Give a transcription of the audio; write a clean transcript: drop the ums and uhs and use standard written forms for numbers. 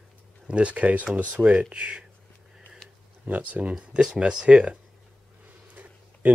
In this case on the switch, and that's in this mess here. In